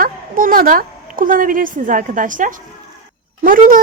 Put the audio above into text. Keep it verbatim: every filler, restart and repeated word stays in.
Buna da kullanabilirsiniz arkadaşlar. Marula.